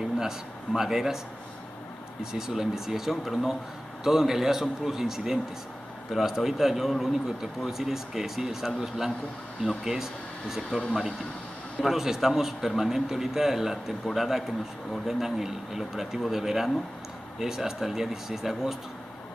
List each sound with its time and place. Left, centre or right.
0.7 s a man's voice: centre
2.3 s a man's voice: centre